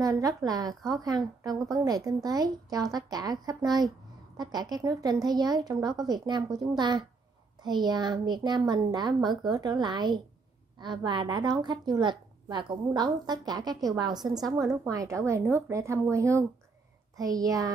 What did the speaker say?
Nên rất là khó khăn trong cái vấn đề kinh tế cho tất cả khắp nơi, tất cả các nước trên thế giới, trong đó có Việt Nam của chúng ta. Thì Việt Nam mình đã mở cửa trở lại và đã đón khách du lịch và cũng đón tất cả các kiều bào sinh sống ở nước ngoài trở về nước để thăm quê hương. Thì